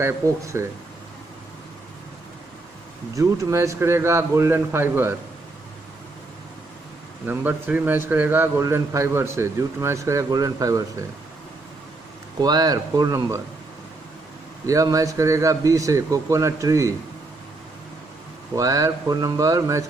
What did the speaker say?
कैपोक से। Jute match करेगा golden fibre. Number 3 match करेगा गोल्डन फाइबर से, जूट मैच करेगा गोल्डन फाइबर से। क्वायर 4 नंबर, यह मैच करेगा बी से, coconut tree. Choir 4 number match।